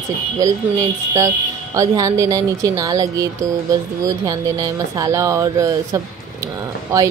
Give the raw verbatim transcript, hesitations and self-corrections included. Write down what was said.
से twelve minutes तक। और ध्यान देना है नीचे ना लगे, तो बस वो ध्यान देना है। मसाला और सब ऑयल।